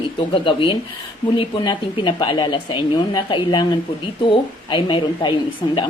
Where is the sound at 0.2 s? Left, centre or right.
Left.